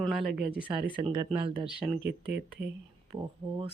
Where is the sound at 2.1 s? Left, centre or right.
Right.